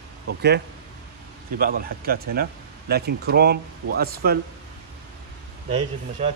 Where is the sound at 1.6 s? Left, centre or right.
Right.